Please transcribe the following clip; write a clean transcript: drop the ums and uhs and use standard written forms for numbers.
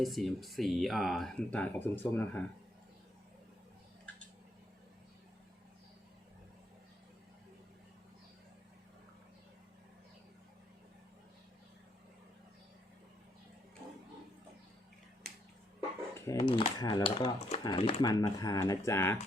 สีน้ำตาลออกส้มๆนะคะ แค่นี้ค่ะ แล้วเราก็หาลิปมันมาทานะจ๊ะ